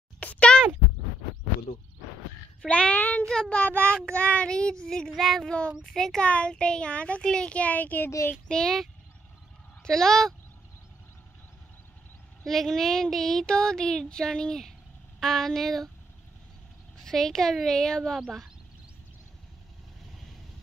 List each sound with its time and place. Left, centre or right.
0.2 s a sound: left
2.6 s a sound: left
3.4 s a child's voice: left
3.9 s a child's voice: left
5.1 s speech: centre
6.2 s a child's voice: left
7.5 s a child's voice: left
8.5 s speech: centre
9.8 s speech: centre
12.4 s speech: centre
17.0 s a child's voice: centre
18.1 s speech: centre